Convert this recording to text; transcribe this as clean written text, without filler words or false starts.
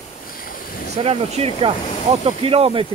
Saranno circa 8 km.